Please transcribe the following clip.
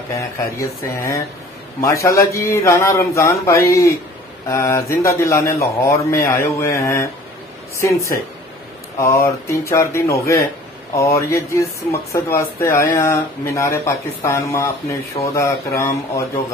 हैं, खैरियत से हैं। माशाल्लाह जी, राना रमज़ान भाई जिंदा दिलाने लाहौर में आए हुए हैं सिंध से और 3-4 दिन हो गए। और ये जिस मकसद वास्ते आए हैं मीनार पाकिस्तान में अपने शोदा कराम और जो।